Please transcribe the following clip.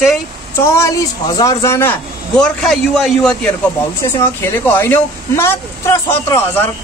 चाहिँ 44,000 जना गोर्खा युवा युवतीहरूको भविष्यसँग खेलेको होइनौ, मात्र 17,000।